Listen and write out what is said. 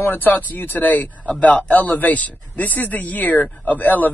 I want to talk to you today about elevation. This is the year of elevation.